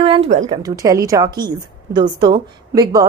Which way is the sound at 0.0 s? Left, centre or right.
Right.